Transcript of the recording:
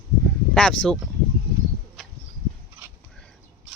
ลาบสุก